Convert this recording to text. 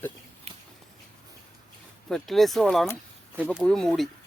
Fertiliser വളമാണ്. ഇപ്പോൾ കുഴി മൂടി.